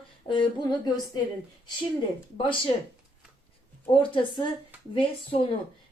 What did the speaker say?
Bunu gösterin. Şimdi başı, ortası ve sonu.